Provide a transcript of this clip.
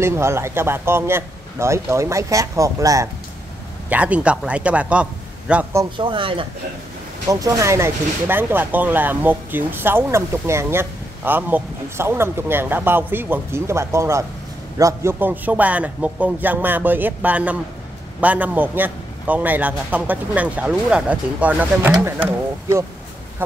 Liên hệ lại cho bà con nha, đổi máy khác hoặc là trả tiền cọc lại cho bà con. Rồi con số 2 nè, con số 2 này thì sẽ bán cho bà con là 1.650.000 nha. Ở 1.650.000 đã bao phí vận chuyển cho bà con rồi. Rồi vô con số 3 nè, một con Yanmar BS 351 nha. Con này là không có chức năng xả lúa rồi, để tiện coi nó cái máy này nó độ chưa.